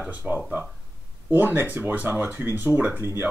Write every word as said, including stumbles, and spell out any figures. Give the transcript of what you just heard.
Päätösvaltaa. Onneksi voi sanoa, että hyvin suuret linjaukset.